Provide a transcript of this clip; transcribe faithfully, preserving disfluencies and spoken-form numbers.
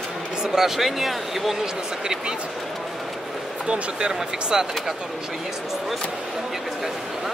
Изображение, его нужно закрепить в том же термофиксаторе, который уже есть в устройстве, туда бегать, ходить не надо.